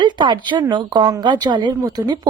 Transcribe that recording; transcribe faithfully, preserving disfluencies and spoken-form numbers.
তার জন্য গঙ্গা জলের মতনই।